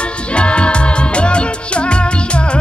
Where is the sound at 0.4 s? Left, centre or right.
Left.